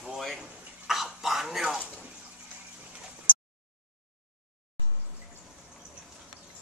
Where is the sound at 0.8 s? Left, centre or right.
Centre.